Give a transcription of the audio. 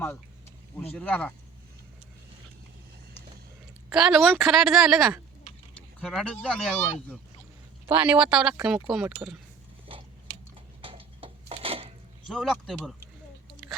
उशीर झाला. कालवण खराट झालं का? खराडच झालं या वायचं. पाणी वाटावं लागतं मग कोमट करून. चव लागतंय बरं.